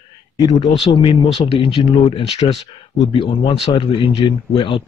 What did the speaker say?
It would also mean most of the engine load and stress would be on one side of the engine where output